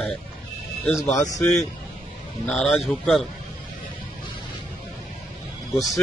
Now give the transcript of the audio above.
है। इस बात से नाराज होकर गुस्से।